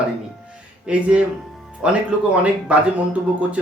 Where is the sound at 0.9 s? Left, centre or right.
Right.